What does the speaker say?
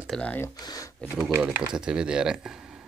Telaio. Le brugole le potete vedere.